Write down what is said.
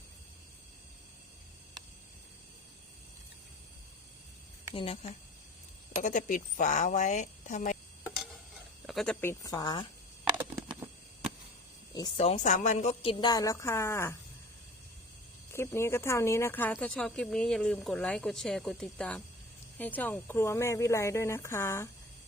นี่นะคะ เราก็จะปิดฝาไว้ทำไม เราก็จะปิดฝา อีก2-3 วันก็กินได้แล้วค่ะ คลิปนี้ก็เท่านี้นะคะ ถ้าชอบคลิปนี้อย่าลืมกดไลค์ กดแชร์ กดติดตาม ให้ช่องครัวแม่วิไลด้วยนะคะ